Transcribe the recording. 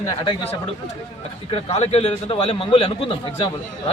Attack చేసినప్పుడు ఇక్కడ కాలకేయులు ఏదైతే వాళ్ళే మంగోలి అనుకుందాం ఎగ్జాంపుల్.